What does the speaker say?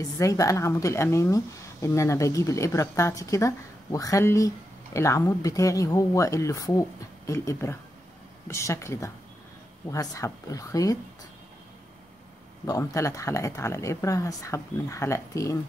إزاي بقى العمود الامامي؟ ان أنا بجيب الإبرة بتاعتي كده واخلي العمود بتاعي هو اللي فوق الإبرة بالشكل ده، وهسحب الخيط، بقوم 3 حلقات على الإبرة، هسحب من حلقتين.